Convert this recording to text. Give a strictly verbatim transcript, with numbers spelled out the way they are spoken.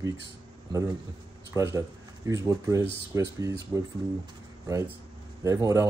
Wix, another, scratch that. Use WordPress, Squarespace, Webflow, right? There are even other